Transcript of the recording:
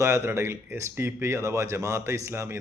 സമുദായത്തിനിടയിൽ SDPI അഥവാ ജമാഅത്തെ ഇസ്ലാമി.